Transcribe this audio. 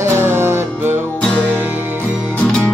Way.